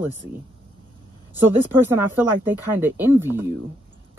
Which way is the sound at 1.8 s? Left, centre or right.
Centre.